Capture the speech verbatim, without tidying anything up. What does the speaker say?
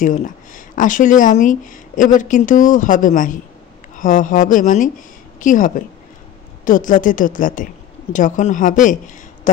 দিও না। আসলে আমি এবার কিন্তু হবে মাহি। হ হবে মানে কি হবে? তোতলাতে তোতলাতে যখন হবে।